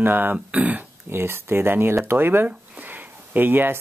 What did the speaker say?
Daniela Teuber. Ella